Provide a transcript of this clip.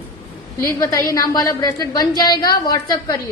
Please बताइए नाम वाला ब्रेसलेट बन जाएगा, व्हाट्सएप करिए।